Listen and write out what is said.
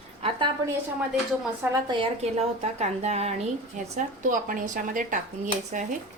आता आपण याच्यामध्ये जो मसाला तयार केला होता कांदा आणि ह्याचा, तो आपण याच्यामध्ये टाकून घ्यायचा आहे.